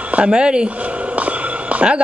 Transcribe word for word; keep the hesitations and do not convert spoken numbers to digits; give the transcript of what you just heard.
I'm ready. I got.